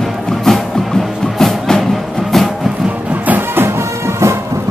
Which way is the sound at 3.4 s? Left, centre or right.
Right.